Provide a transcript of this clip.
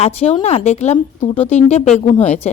গাছেও না দেখলাম দুটো তিনটে বেগুন হয়েছে।